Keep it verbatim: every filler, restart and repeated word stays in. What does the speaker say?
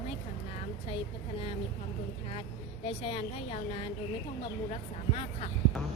ให้ถังน้ำชัยพัฒนามีความทนทาน และใช้งานได้ยาวนาน โดยไม่ต้องบำรุงรักษามากค่ะ